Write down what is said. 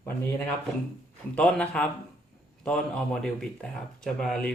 วันนี้นะครับผมต้นนะครับ ต้น All Model Bit นะครับ จะมารี